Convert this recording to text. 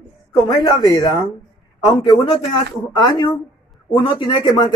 Como es la vida, aunque uno tenga sus años, uno tiene que mantener.